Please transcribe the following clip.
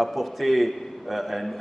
Apporter un